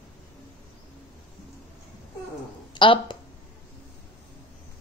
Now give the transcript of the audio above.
Up.